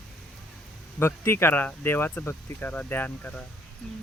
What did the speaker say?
भक्ती करा, देवाचं भक्ती करा, ध्यान करा.